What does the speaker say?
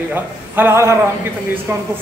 हलाल हराम की तमीज़ का उनको।